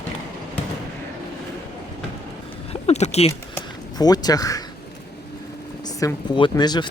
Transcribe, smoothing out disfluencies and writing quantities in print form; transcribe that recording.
Ну, такий потяг симпотний.